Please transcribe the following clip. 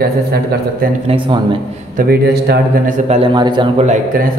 कैसे सेट कर सकते हैं इन्फिनिक्स फ़ोन में। तो वीडियो स्टार्ट करने से पहले हमारे चैनल को लाइक करें,